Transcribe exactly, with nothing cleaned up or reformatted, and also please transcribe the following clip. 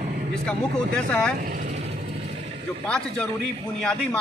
जिसका मुख्य उद्देश्य है जो पांच जरूरी बुनियादी।